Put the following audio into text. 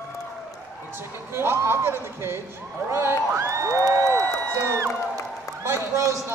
The chicken coop? I'll get in the cage. All right. So, Mike Rose.